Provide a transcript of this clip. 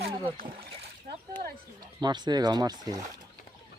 মারছে, গাও মারছে।